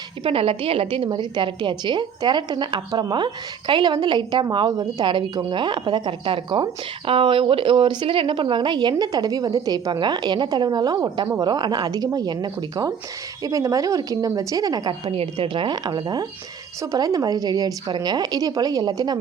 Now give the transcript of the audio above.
இப்போ எல்லாத்தையும் இந்த மாதிரி திரட்டியாச்சு. திரட்டுன அப்புறமா கையில் வந்து லைட்டாக மாவு வந்து தடவிக்கோங்க, அப்போ தான் கரெக்டாக இருக்கும். ஒரு சிலர் என்ன பண்ணுவாங்கன்னா எண்ணெய் தடவி வந்து தேய்ப்பாங்க. எண்ணெய் தடவினாலும் ஒட்டாமல் வரும், ஆனால் அதிகமாக எண்ணெய் குடிக்கும். இப்போ இந்த மாதிரி ஒரு கிண்ணம் வச்சு இதை நான் கட் பண்ணி எடுத்துடுறேன். அவ்வளோதான், சூப்பராக இந்த மாதிரி ரெடி ஆகிடுச்சு பாருங்கள். இதே போல் எல்லாத்தையும் நான்